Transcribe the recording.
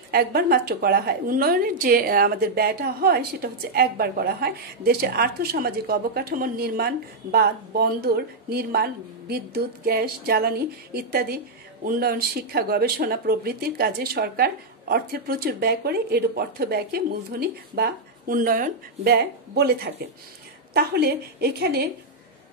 একবার মাত্র করা হয়। উন্নয়নের যে আমাদের ব্যয়টা হয় সেটা হচ্ছে একবার করা হয়। দেশের আর্থসামাজিক অবকাঠামো নির্মাণ বা বন্দর নির্মাণ, বিদ্যুৎ, গ্যাস, জ্বালানি ইত্যাদি উন্নয়ন, শিক্ষা, গবেষণা প্রভৃতির কাজে সরকার অর্থের প্রচুর ব্যয় করে। এরূপ অর্থ ব্যয়কে মূলধনী বা উন্নয়ন ব্যয় বলে থাকে। তাহলে এখানে